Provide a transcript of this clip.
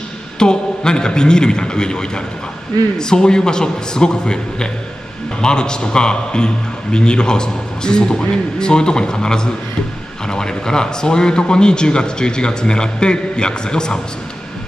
と何かビニールみたいなのが上に置いてあるとか、そういう場所ってすごく増えるので、マルチとかビニールハウスのこの裾とかね、そういうとこに必ず現れるから、そういうとこに10月11月狙って薬剤を散布すると。